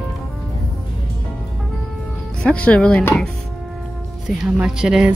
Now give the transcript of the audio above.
It's actually really nice. Let's see how much it is.